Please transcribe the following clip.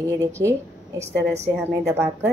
ये देखिए, इस तरह से हमें दबाकर।